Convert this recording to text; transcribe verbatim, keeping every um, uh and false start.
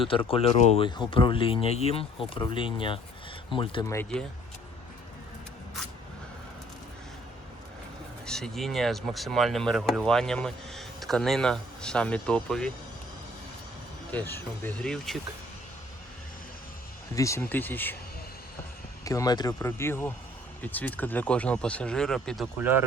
Комп'ютер кольоровий, управління їм, управління мультимедіа. Сидіння з максимальними регулюваннями, тканина самі топові. Теж обігрівчик. вісім тисяч кілометрів пробігу, підсвітка для кожного пасажира, під окуляри.